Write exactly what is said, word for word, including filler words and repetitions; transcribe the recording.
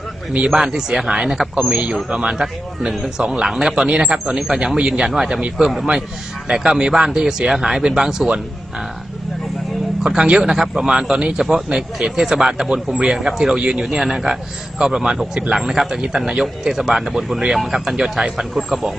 มีบ้านที่เสียหายนะครับ ก็มีอยู่ประมาณสักหนึ่งถึงสองหลังนะครับ ตอนนี้นะครับ ตอนนี้ก็ยังไม่ยืนยันว่าจะมีเพิ่มหรือไม่ แต่ก็มีบ้านที่เสียหายเป็นบางส่วน ค่อนข้างเยอะนะครับ ประมาณตอนนี้เฉพาะในเขตเทศบาลตำบลพุมเรียงครับที่เรายืนอยู่เนี่ยนะครับก็ประมาณ หกสิบ หลังนะครับตอนนี้ท่านนายกเทศบาลตำบลพุมเรียงนะครับท่านยอดชัยพันคุดก็บอก